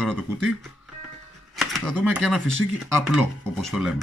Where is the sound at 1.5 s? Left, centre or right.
Centre.